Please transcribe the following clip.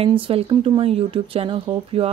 Friends, welcome to my YouTube channel. Hope you